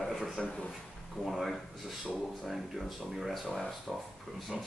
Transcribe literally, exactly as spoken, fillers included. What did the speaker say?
Ever think of going out as a solo thing, doing some of your S L F stuff, putting some